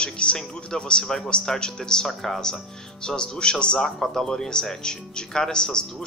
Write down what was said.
Que sem dúvida você vai gostar de ter em sua casa. São as duchas Aqua da Lorenzetti. De cara, essas duchas